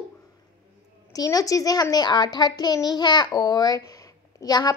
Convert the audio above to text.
तीनों चीज़ें हमने 8-8 लेनी है और यहाँ।